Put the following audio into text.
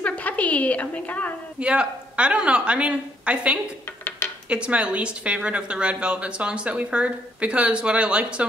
Super peppy, oh my god. Yeah, I don't know. I mean, I think it's my least favorite of the Red Velvet songs that we've heard, because what I liked so